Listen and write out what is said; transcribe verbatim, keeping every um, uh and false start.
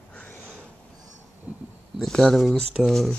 The Gathering Stone.